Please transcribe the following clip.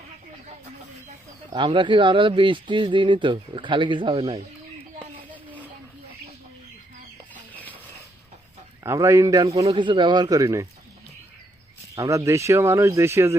আমরা তো বীজ টিজ দিইনি তো, খালি কিছু হবে নাই। আমরা ইন্ডিয়ান কোনো কিছু ব্যবহার করিনি, আমরা দেশীয় মানুষ, দেশীয়।